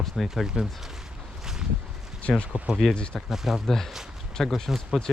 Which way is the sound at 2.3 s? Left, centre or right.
Centre.